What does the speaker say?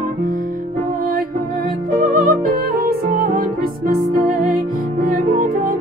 I heard the bells on Christmas Day, they're all.